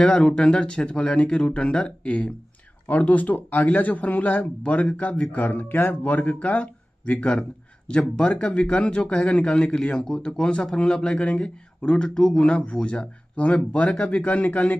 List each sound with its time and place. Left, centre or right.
0.0 s a man's voice: left
12.7 s a man's voice: left